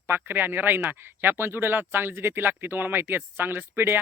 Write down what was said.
पाखरे आणि रायना ह्या पण जोडीला चांगलीच गती लागते, तुम्हाला माहिती आहे, चांगलं स्पीड आहे.